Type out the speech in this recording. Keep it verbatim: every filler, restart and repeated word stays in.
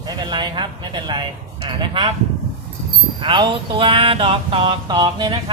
ไม่เป็นไรครับ ไม่เป็นไร อ่านะครับ เอาตัวดอกตอกตอกเนี่ยนะครับ